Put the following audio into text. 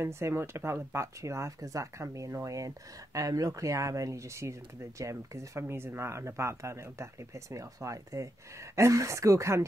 So much about the battery life, because that can be annoying. Luckily I'm only just using for the gym, because if I'm using that and about then it'll definitely piss me off like the Skullcandy